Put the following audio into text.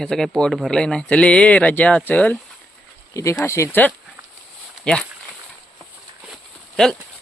ह्याचं काही पोट भरलंय नाही. चल ए राजा, चल, किती खाशील, चल या, चल.